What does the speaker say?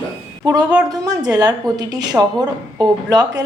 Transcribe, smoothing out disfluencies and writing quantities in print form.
পূর্ব বর্ধমান জেলার প্রতিটি শহর ও ব্লক।